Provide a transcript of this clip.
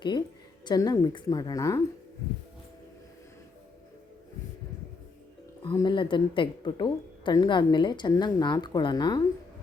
ಚೆನ್ನಾಗಿ ಮಿಕ್ಸ್ ಮಾಡೋಣ. ಆಮೇಲೆ ಅದನ್ನು ತೆಗೆದ್ಬಿಟ್ಟು ತಣ್ಣಗಾದ್ಮೇಲೆ ಚೆನ್ನಾಗಿ ನಾದ್ಕೊಳ್ಳೋಣ.